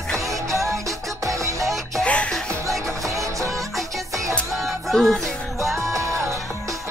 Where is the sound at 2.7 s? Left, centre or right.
Right.